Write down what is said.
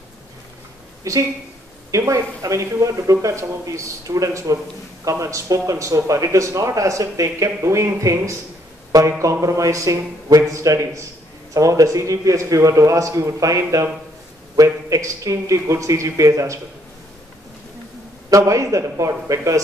You see, you might, I mean, if you were to look at some of these students who have come and spoken so far, it is not as if they kept doing things by compromising with studies. Some of the CGPAs, if you were to ask, you would find them with extremely good CGPAs as well. Now, why is that important? Because